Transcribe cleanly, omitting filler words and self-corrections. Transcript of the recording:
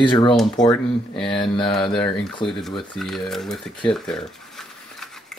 These are real important, and they're included with the kit there.